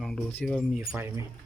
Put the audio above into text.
ลองดูซิว่ามีไฟไหม